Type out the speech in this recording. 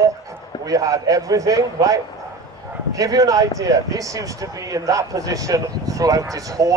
We had everything, right? Give you an idea, this used to be in that position throughout its whole